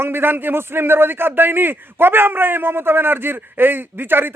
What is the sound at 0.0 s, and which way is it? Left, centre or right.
A man's voice, right.